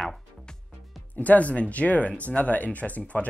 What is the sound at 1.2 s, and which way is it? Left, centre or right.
Speech, left.